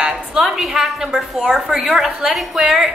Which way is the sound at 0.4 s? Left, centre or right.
Centre.